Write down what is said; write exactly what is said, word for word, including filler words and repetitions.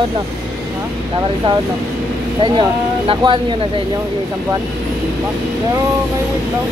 No? Ha? Wala pa rin sahod, no? Sa inyo, nakuha niyo na sa inyo yung isang buwan? Pero ngayong week daw.